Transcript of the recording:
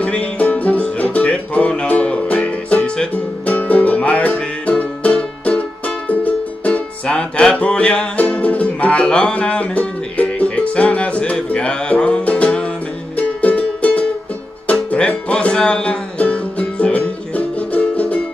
Santa Pulia, malona me, e che xana zevgarona me, preposala zorike.